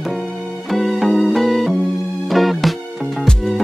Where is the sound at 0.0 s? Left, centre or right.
Centre.